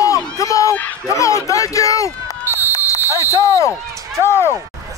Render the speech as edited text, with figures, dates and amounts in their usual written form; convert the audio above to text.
Come on, come on, thank you. Hey, Toe, Toe.